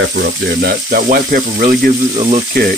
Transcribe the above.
Pepper up there. Now, that white pepper really gives it a little kick.